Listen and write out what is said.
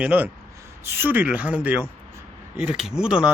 수리를 하는데요. 이렇게 묻어나.